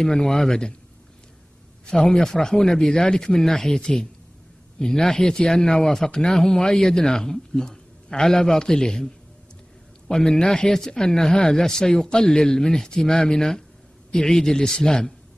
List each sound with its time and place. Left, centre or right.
0.0 s speech: centre
1.9 s speech: centre